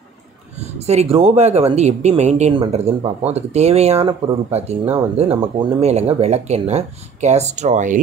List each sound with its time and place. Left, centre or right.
0.6 s speech: right